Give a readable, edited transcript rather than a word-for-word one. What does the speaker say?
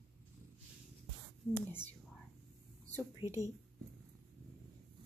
Yes, you are. So pretty.